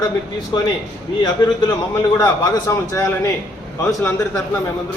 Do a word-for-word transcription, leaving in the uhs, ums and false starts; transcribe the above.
మీరు తీసుకొని మీ అభివృద్ధిలో మమ్మల్ని కూడా భాగస్వాములు చేయాలని కౌన్సిల్ అందరి తరఫున మేమందరం.